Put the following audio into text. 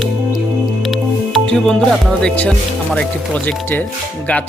প্রিয় বন্ধুরা, আপনারা দেখছেন আমার একটি প্রজেক্টে গাঁথ।